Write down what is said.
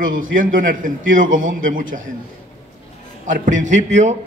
Introduciendo en el sentido común de mucha gente. Al principio,